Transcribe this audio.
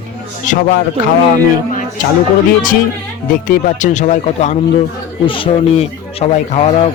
সবার খাওয়া আমি চালু করে দিয়েছি। দেখতেই পাচ্ছেন সবাই কত আনন্দ উৎসাহ নিয়ে সবাই খাওয়া দাওয়া।